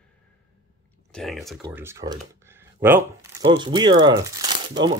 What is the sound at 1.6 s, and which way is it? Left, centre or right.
Speech, centre.